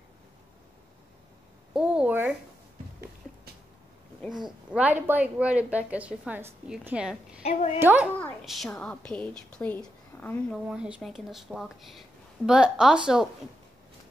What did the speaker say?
Or ride a bike, ride it back as fast as you can. Don't shut up, Paige, please. I'm the one who's making this vlog. But also,